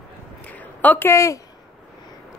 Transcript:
Okay.